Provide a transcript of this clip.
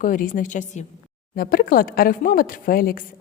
Різних часів. Наприклад, арифмометр Фелікс,